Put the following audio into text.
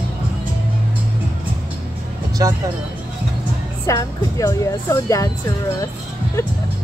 Chata na. Sam Cordelia, so dangerous.